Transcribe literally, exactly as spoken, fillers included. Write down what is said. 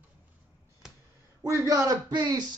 We've got a base.